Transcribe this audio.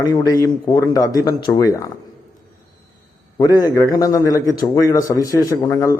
ഭരണിയുടെയും കൂറിന്റെ അധിപൻ ചൊവ്വയാണ്. ഒരു ഗ്രഹമെന്ന നിലയ്ക്ക് ചൊവ്വയുടെ സവിശേഷ ഗുണങ്ങൾ